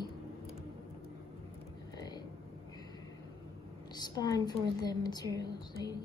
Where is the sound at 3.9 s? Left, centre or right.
Centre.